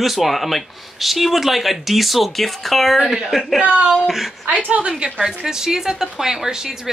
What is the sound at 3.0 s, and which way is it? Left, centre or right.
Speech, centre.